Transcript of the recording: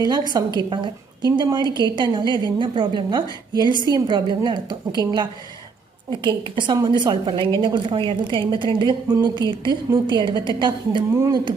Some கேட்பாங்க. இந்த மாதிரி கேட்டானாலே அது என்ன ப்ராப்ளம்னா எல்சிஎம் ப்ராப்ளம்னு அர்த்தம். ஓகேங்களா? ஓகே, இப்போ சம் வந்து சால்வ் பண்ணலாம். இங்கே என்ன கொடுத்துருக்காங்க? 252, 308, 168. இந்த மூணுத்துக்கும்.